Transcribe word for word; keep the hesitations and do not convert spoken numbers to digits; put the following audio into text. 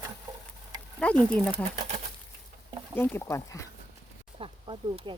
ได้จริงๆนะคะ แย่งเก็บก่อนค่ะ ค่ะ ก็ดูแก